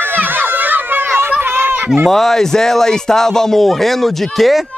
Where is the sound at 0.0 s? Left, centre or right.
Right.